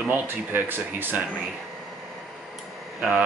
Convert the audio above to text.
The Multipix that he sent me.